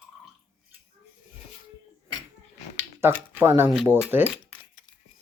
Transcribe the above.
Takpan ng bote.